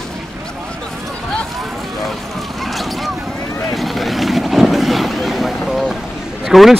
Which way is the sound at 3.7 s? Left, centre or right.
Centre.